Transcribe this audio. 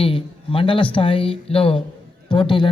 మండల స్థాయిలో పోటీలను.